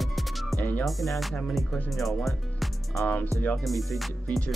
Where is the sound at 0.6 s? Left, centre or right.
Left.